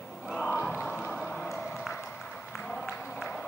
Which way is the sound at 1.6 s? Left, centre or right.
Centre.